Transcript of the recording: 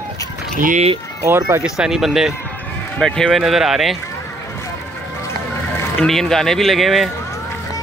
ये और पाकिस्तानी बंदे बैठे हुए नज़र आ रहे हैं, इंडियन गाने भी लगे हुए हैं।